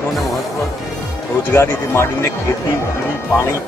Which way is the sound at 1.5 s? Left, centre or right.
Left.